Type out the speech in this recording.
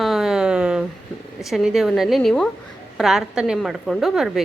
ಶನಿದೇವನಲ್ಲಿ ನೀವು ಪ್ರಾರ್ಥನೆ ಮಾಡಿಕೊಂಡು ಬರಬೇಕು.